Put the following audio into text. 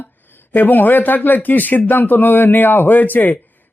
এবং হয়ে থাকলে কি সিদ্ধান্ত নেওয়া হয়েছে।